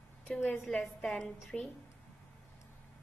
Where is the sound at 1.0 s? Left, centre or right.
Centre.